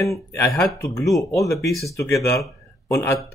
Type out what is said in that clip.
I had to glue all the pieces together on a